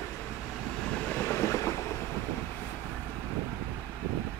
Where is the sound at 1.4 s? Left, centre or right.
Left.